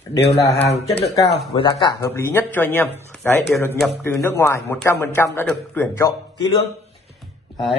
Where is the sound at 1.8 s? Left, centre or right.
Centre.